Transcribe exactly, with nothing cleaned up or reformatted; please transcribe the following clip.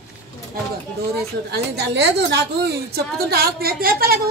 అదిగో డోర్ వేసినట్టు అది లేదు, నాకు చెప్తుంటే తీస్తలేదు.